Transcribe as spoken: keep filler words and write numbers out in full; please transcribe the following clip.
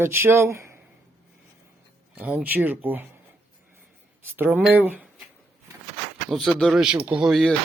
Качав, ганчірку стромив. Ну, це, до речі, в кого є.